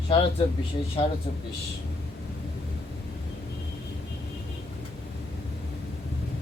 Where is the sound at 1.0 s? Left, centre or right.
Left.